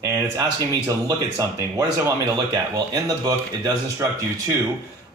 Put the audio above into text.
And it's asking me to look at something. What does it want me to look at? Well, in the book, it does instruct you to